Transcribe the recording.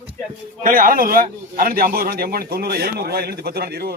கேளுங்க. 600 ரூபா, 650 ரூபா, 80, 90, 700 ரூபா, 710 ரூபா, 20.